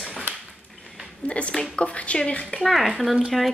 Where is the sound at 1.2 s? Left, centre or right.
Left.